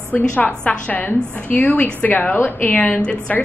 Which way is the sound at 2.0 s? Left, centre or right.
Left.